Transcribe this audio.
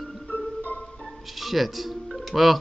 Shit. Well,